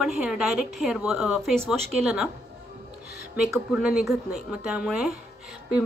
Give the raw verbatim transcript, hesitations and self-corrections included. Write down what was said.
पण hair direct hair face wash केलं ना, मेकअप पूर्ण निघत नाही, मग त्यामुळे.